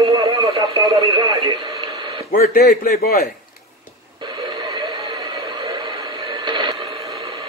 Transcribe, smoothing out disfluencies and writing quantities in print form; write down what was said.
Umuarama, capital da amizade. Voltei, Playboy.